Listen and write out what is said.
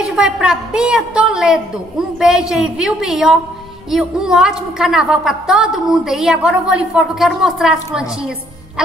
Beijo vai pra Bia Toledo. Um beijo aí, viu, Bia? E um ótimo carnaval pra todo mundo aí. Agora eu vou ali fora que eu quero mostrar as plantinhas.